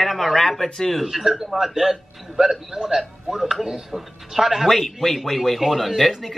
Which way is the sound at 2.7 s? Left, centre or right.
Right.